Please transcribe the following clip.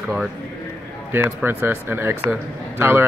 Card. Dance Princess and Exa. Tyler.